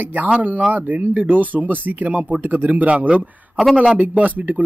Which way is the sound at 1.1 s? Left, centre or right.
Right.